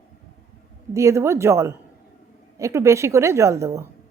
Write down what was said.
দিয়ে দেবো জল, একটু বেশি করে জল দেবো।